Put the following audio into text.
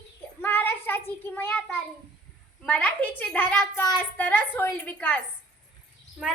महाराष्ट्राची किमया तारी. मराठीची धारा कास, तरच होईल विकास.